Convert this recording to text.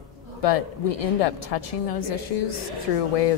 But we end up touching those issues through a way of